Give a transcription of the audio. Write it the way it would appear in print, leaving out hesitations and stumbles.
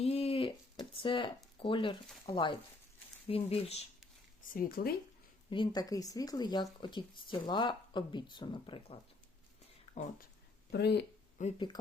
І це колір Light. Він більш світлий, він такий світлий, як оті тіла Обіцу, наприклад. От. При випіканні.